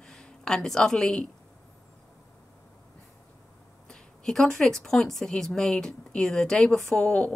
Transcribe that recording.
And it's utterly... He contradicts points that he's made either the day before